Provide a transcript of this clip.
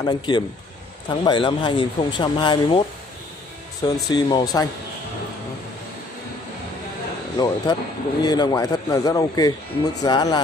Đăng kiểm tháng 7 năm 2021, sơn xi màu xanh. Nội thất cũng như là ngoại thất là rất ok. Mức giá là